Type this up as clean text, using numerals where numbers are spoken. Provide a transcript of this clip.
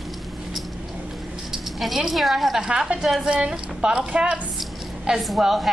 And in here I have a half a dozen bottle caps as well